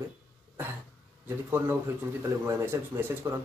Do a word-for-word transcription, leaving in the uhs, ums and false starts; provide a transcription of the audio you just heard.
ଯଦି ଫୋନ୍ ନ ଉଠାଉଛନ୍ତି, ତାହେଲେ ମେସେଜ୍ ମେସେଜ୍ କରନ୍ତୁ।